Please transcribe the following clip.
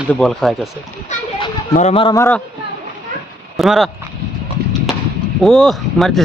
বল খেলাইতেছে। মারো মারো মারো মারো, ও মারতেছে।